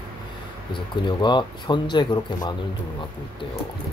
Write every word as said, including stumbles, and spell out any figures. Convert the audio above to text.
그래서 그녀가 현재 그렇게 많은 돈을 갖고 있대요.